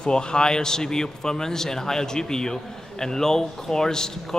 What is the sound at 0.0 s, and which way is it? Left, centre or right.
A man's voice, left.